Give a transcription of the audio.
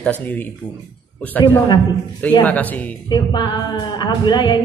Kita sendiri, Ibu Ustazah. Terima kasih. Terima kasih. Alhamdulillah ya.